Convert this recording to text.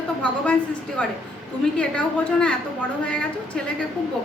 তো ভগবান সৃষ্টি করে, তুমি কি এটাও বোঝো না? এত বড় হয়ে গেছো। ছেলেকে খুব।